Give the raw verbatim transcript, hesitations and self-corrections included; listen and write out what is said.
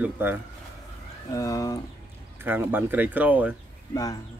លោកតា អឺ ខាងបានក្រីក្រហ៎? បាទ។